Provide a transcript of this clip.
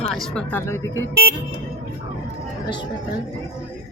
হাসপাতাল, ওইদিকে হাসপাতাল।